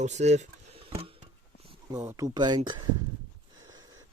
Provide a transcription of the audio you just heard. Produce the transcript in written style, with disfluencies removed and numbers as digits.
Syf. No, tu pęk.